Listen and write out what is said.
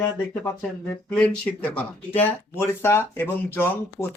দেখতে পাচ্ছেন যে প্লেন শীট করা, এটা মরিচা এবং জং।